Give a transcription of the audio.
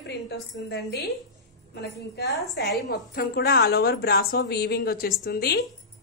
Print వస్తుందండి మనకి. ఇంకా శారీ మొత్తం కూడా all over brasso weaving వచ్చేస్తుంది.